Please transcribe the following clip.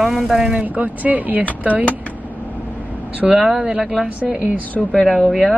Voy a montar en el coche y estoy sudada de la clase y súper agobiada.